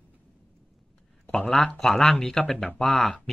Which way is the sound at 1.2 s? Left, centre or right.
Centre.